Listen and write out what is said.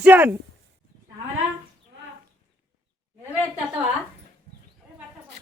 Action. ఎత్తవా?